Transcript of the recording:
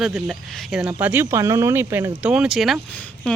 இல்லை. இதை நான் பதிவு பண்ணணும்னு இப்போ எனக்கு தோணுச்சு. ஏன்னா